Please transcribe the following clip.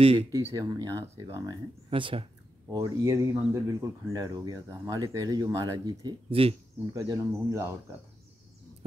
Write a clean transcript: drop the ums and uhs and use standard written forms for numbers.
80 से हम यहाँ सेवा में हैं। अच्छा। और ये भी मंदिर बिल्कुल खंडहर हो गया था। हमारे पहले जो महाराज जी थे जी, उनका जन्मभूमि लाहौर का था।